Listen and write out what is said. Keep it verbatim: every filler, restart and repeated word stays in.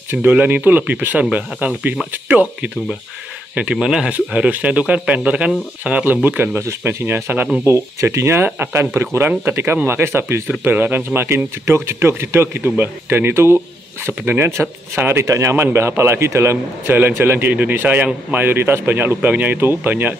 Jendolan itu lebih besar, Mbah, akan lebih mak jedok gitu, Mbah. Yang dimana harusnya itu kan Panther kan sangat lembut kan, Mbah, suspensinya sangat empuk. Jadinya akan berkurang ketika memakai stabilizer bar, akan semakin jedok jedok jedok gitu, Mbah. Dan itu sebenarnya sangat tidak nyaman, Mbah, apalagi dalam jalan-jalan di Indonesia yang mayoritas banyak lubangnya itu, banyak.